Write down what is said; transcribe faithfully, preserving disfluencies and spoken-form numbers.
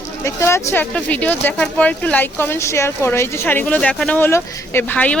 দেখতে পাচ্ছ, একটা ভিডিও দেখার পর একটু like, comment, share করো। এই যে শাড়িগুলো দেখানো হলো, এ ভাই।